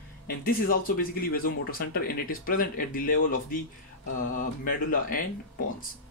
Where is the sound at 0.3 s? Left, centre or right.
Left.